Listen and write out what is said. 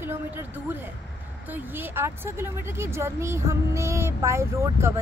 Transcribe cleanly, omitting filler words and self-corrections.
Kilometre दूर है। तो ये 800 किलोमीटर की जर्नी हमने by road cover.